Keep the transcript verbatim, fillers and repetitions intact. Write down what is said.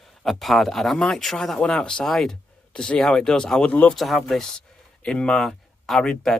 a pad, and I might try that one outside to see how it does. I would love to have this in my arid bed.